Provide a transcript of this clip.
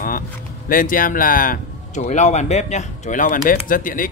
Đó. Lên cho em là chổi lau bàn bếp nhá, chổi lau bàn bếp rất tiện ích.